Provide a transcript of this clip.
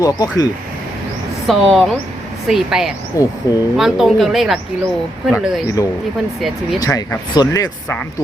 ตัวก็คือ 248 โอ้โห มันตรงกับเลขหลักกิโลเพื่อนเลย หลักกิโล ที่เพื่อนเสียชีวิต ใช่ครับ ส่วนเลข 3 ตัว